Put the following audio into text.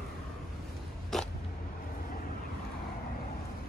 (no speech)